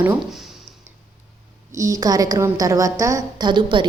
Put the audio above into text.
ఈ కార్యక్రమం తర్వాత తదుపరి.